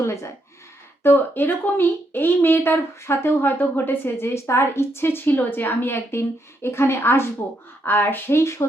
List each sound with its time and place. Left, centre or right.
0.0 s gasp: left
1.0 s speech: left